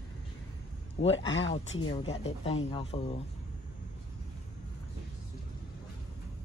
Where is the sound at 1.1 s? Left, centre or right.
Left.